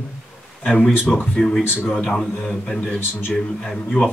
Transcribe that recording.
And we spoke a few weeks ago down at the Ben Davison gym. You